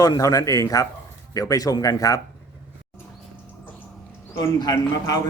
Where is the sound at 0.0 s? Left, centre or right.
Left.